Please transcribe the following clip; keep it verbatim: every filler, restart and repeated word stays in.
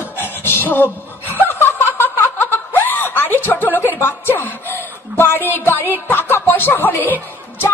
সব। আরে ছোট লোকের বাচ্চা, বাড়ি গাড়ি টাকা পয়সা হলে।